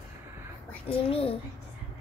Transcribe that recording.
Ini.